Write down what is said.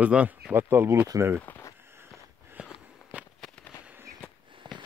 Battal Bulut'un evi.